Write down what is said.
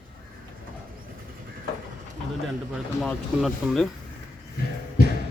ఏదో డెంట్ పడితే మార్చుకున్నట్టుంది.